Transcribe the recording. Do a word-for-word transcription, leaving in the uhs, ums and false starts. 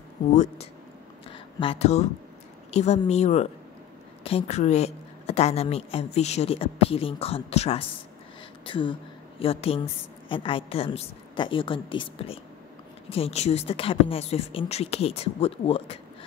Wood, metal, even mirror can create a dynamic and visually appealing contrast to your things and items that you're going to display. You can choose the cabinets with intricate woodwork.